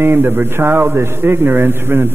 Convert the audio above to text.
Of her childish ignorance.